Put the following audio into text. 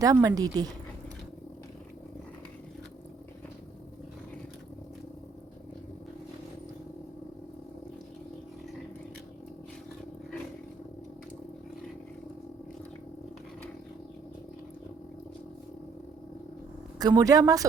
Dan mendidih. Kemudian masuk.